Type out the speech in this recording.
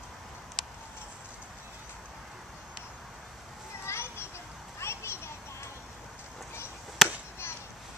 No, I be the daddy.